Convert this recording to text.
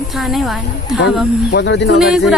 थाहा नै भएन। 15 दिन। कुनै कुरा।